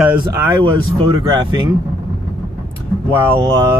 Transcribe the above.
As I was photographing while